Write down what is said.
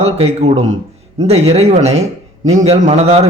கைகூடும். இந்த இறைவனை நீங்கள் மனதார.